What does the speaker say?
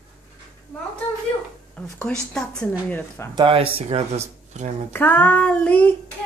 Mountain View. В кой щат се намира това? Дай сега да спреме. Кали!